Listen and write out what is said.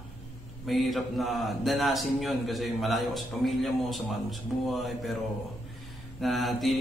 Mahirap na danasin yun kasi malayo ka sa pamilya mo, sa mahal mo sa buhay, pero nanatili.